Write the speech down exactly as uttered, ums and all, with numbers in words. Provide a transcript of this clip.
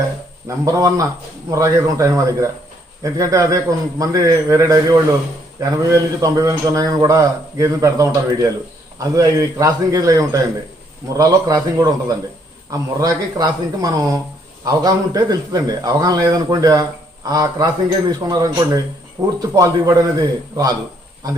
Number one Murrah గేదెలు ఉంటాయండి మా దగ్గర. ఎందుకంటే అదే కొంతమంది వేరే డైరీ వాళ్ళు ఎనభై వేల నుంచి తొంభై వేల నుంచి ఉన్నాయని కూడా గేదెలు పెడతా ఉంటారు వీడియోలు. అది అవి క్రాసింగ్ గేదెలు అవి ఉంటాయండి. ముర్రాలో క్రాసింగ్ కూడా ఉంటుందండి. ఆ ముర్రాకి క్రాసింగ్కి మనం అవగాహన ఉంటే తెలుస్తుందండి. అవగాహన లేదనుకోండి, ఆ క్రాసింగ్ గేదె తీసుకున్నారనుకోండి, పూర్తి పాలు దిగుబడి అనేది రాదు.